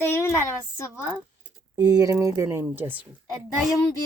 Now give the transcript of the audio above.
Dayımın arabası bu. i20'yi deneyimleyeceğiz şimdi. Dayım bir.